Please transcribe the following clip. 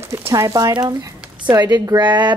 type item. So I did grab